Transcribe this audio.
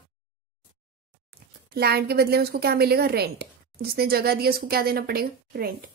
Land के बदले में उसको क्या मिलेगा? रेंट। जिसने जगह दी उसको क्या देना पड़ेगा? रेंट।